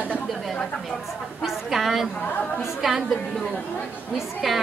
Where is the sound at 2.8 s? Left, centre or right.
Centre.